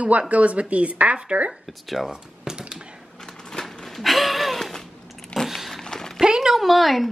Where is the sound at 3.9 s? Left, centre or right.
Centre.